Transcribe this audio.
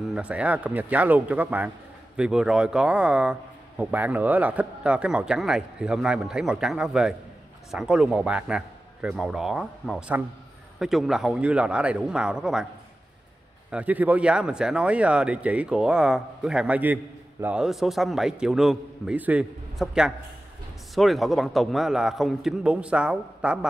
Sẽ cập nhật giá luôn cho các bạn. Vì vừa rồi có một bạn nữa là thích cái màu trắng này, thì hôm nay mình thấy màu trắng đã về, sẵn có luôn màu bạc nè, rồi màu đỏ, màu xanh. Nói chung là hầu như là đã đầy đủ màu đó các bạn. Trước khi báo giá mình sẽ nói địa chỉ của cửa hàng Mai Duyên là ở số 67 Triệu Nương, Mỹ Xuyên, Sóc Trăng. Số điện thoại của bạn Tùng là 0946 83.